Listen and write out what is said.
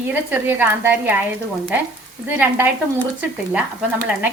തീരെ ചെറിയ കാന്താരി ആയതുകൊണ്ട് ഇത് രണ്ടായിട്ട് മുറിച്ചിട്ടില്ല. അപ്പോൾ നമ്മൾ എണ്ണ.